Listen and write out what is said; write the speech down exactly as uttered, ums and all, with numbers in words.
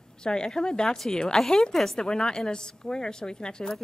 Sorry, I have my back to you. I hate this, that we're not in a square so we can actually look.